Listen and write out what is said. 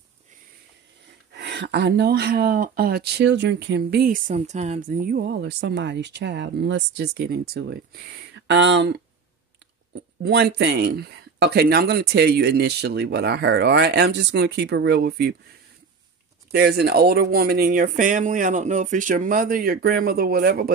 I know how children can be sometimes, and you all are somebody's child, and let's just get into it. One thing. Okay, now I'm going to tell you initially what I heard, all right? I'm just going to keep it real with you. There's an older woman in your family. I don't know if it's your mother, your grandmother, whatever, but